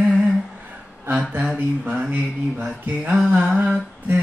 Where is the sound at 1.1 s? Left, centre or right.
Right.